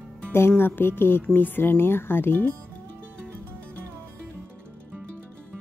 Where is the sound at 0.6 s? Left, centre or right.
Left.